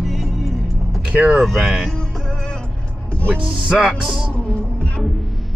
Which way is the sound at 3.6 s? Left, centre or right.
Right.